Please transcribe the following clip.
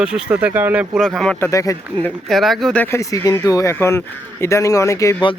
অসুস্থতার কারণে পুরো খামারটা দেখাই, এর আগেও দেখাইছি, কিন্তু এখন ইদানিং অনেকেই বলতে।